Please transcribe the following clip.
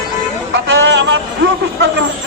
তাতে আমাৰ দুয়ো।